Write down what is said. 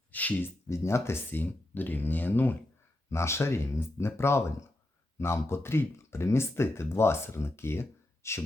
6 відняти 7 дорівнює 0. Наша рівність неправильна. Нам потрібно перемістити два сірники, щоб